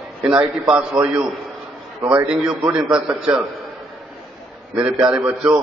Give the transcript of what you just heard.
In IT parks for you, providing you good infrastructure. मेरे प्यारे बच्चों।